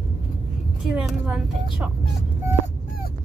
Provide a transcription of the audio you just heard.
Tivemos lá no pet shop.